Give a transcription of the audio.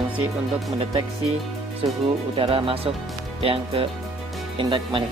Fungsi untuk mendeteksi suhu udara masuk yang ke intake manifold.